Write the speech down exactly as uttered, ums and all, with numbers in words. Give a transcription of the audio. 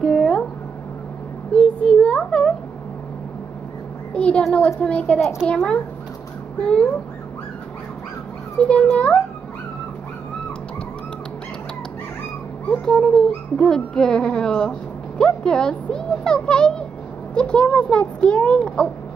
Girl. Yes, you are. You don't know what to make of that camera? Hmm? You don't know? Hey, Kennedy. Good girl. Good girl. See, it's okay. The camera's not scary. Oh.